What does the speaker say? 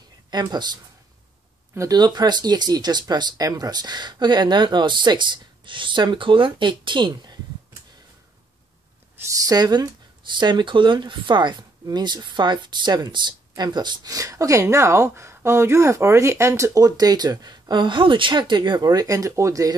M plus. Now do not press EXE, just press M plus. Okay, and then 6 semicolon 18, 7 semicolon 5 means 5 sevens, M plus. Okay, now you have already entered all data. How to check that you have already entered all data?